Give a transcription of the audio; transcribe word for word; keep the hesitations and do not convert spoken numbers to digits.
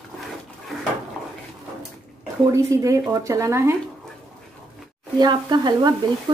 थोड़ी सी देर और चलाना है। यह आपका हलवा बिल्कुल।